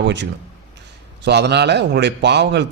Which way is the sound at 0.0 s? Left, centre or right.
Right.